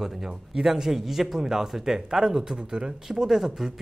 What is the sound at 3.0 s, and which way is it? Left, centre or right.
Speech, centre.